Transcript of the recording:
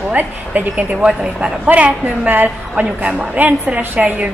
Volt, de egyébként én voltam itt már a barátnőmmel, anyukámmal rendszeresen jövünk.